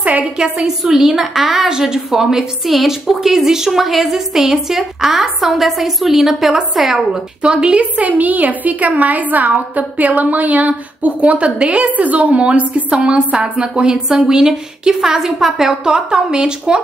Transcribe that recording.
Consegue que essa insulina aja de forma eficiente, porque existe uma resistência à ação dessa insulina pela célula. Então a glicemia fica mais alta pela manhã por conta desses hormônios que são lançados na corrente sanguínea, que fazem o papel totalmente